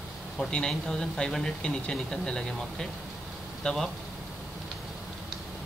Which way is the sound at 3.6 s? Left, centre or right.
Centre.